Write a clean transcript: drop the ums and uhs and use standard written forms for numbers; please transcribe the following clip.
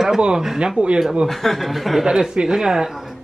Tak apa, nyampuk je tak apa. Dia tak ada straight sangat.